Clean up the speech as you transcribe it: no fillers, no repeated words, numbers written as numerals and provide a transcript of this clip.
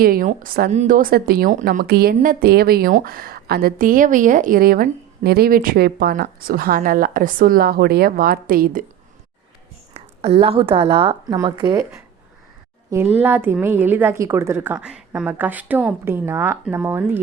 சந்தோஷத்தையும் நமக்கு என்ன தேவையோ அந்த தேவையை இறைவன் நிறைவேற்றி வைப்பானா. சுப்ஹானல்லாஹ், ரசூலுல்லாஹுடைய வார்த்தை இது. அல்லாஹு தாலா நமக்கு எல்லாத்தையுமே எளிதாக்கி கொடுத்துருக்கான். நம்ம கஷ்டம் அப்படின்னா நம்ம வந்து